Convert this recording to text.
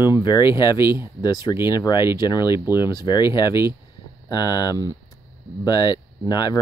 Very heavy. The Sragina variety generally blooms very heavy, but not